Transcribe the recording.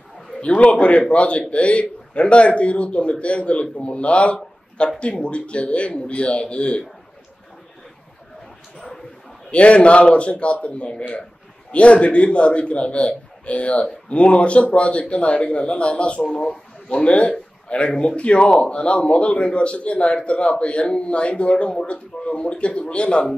இவ்வளோ பெரிய ப்ராஜெக்டை 2021 தேர்தலுக்கு முன்னால் கட்டி முடிக்கவே முடியாது. ஏன் 4 வருஷம் காத்திருந்தாங்க? ஏன் திடீர்னு அறிவிக்கிறாங்க? 3 வருஷம் ப்ராஜெக்டை நான் எடுக்கிறேன்னா நான் என்ன சொல்லணும்? ஒன்று எனக்கு முக்கியம், அதனால் முதல் 2 வருஷத்துலேயே நான் எடுத்துடுறேன். அப்போ என் 5 வருடம் முடிக்கிறதுக்குள்ளேயே நான்.